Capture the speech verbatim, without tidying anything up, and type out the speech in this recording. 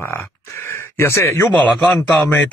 Ja se Jumala kantaa meitä.